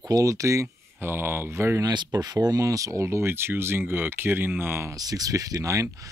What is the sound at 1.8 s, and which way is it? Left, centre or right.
Speech, right.